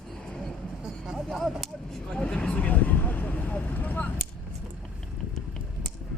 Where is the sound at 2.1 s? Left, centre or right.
Centre; by 4.1 s left.